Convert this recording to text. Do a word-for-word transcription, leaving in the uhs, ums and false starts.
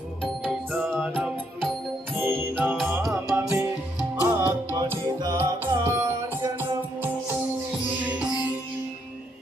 నిదానం నీ నామమే ఆత్మ నిదానాంజనము.